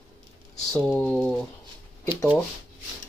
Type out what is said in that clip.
So, ito,